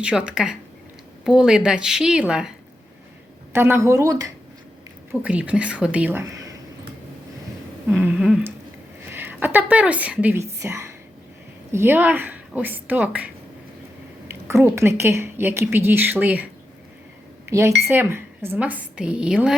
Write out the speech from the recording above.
Дівчатка, поледачила та на город по кріп не сходила. Угу. А тепер ось дивіться, я ось так крупники, які підійшли, яйцем змастила.